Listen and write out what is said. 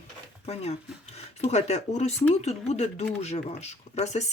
Понятно. Слухайте, у Русні тут буде дуже важко. Раз.